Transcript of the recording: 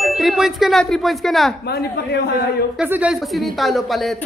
3 points ka na, 3 points ka na. Manny Pacquiao hayop. Kasi guys, sino yung talo palit?